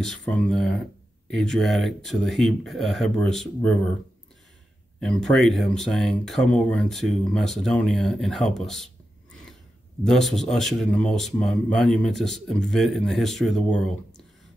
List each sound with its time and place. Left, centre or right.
0.0 s speech: centre
5.0 s speech: centre
10.0 s speech: centre